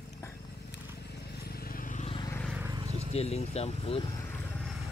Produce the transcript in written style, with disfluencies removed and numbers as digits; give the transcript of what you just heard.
She's stealing some food.